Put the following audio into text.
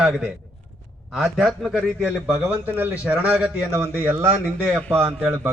ಆಗದೆ ಆಧ್ಯಾತ್ಮಿಕ ರೀತಿಯಲ್ಲಿ ಭಗವಂತನಲ್ಲಿ ಶರಣಾಗತಿಯನ್ನು ಹೊಂದಿ ಎಲ್ಲ ನಿಂದೆಯಪ್ಪ ಅಂತೇಳಿ.